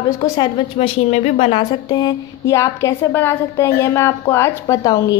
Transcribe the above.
आप इसको sandwich machine में भी बना सकते हैं। ये आप कैसे बना सकते हैं ये मैं आपको आज बताऊंगी।